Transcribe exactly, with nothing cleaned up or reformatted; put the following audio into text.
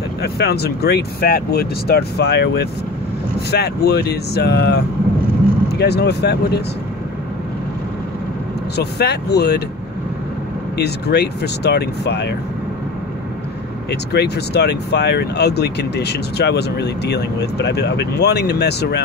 I found some great fat wood to start fire with. Fat wood is, uh, you guys know what fat wood is? So fat wood is great for starting fire. It's great for starting fire in ugly conditions, which I wasn't really dealing with, but I've been, I've been wanting to mess around.